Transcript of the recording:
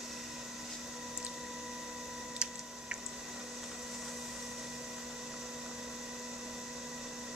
(no speech)